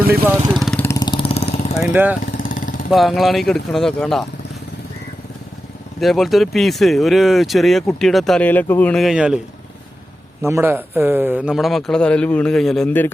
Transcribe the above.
ഈ ഭാഗത്ത് അതിന്റെ ഭാഗങ്ങളാണ് ഈ കിടക്കണതൊക്കെ കണ്ടാ. ഇതേപോലത്തെ ഒരു പീസ് ഒരു ചെറിയ കുട്ടിയുടെ തലയിലൊക്കെ വീണ് കഴിഞ്ഞാൽ, നമ്മുടെ മക്കളുടെ തലയിൽ വീണ് കഴിഞ്ഞാൽ എന്തൊരു.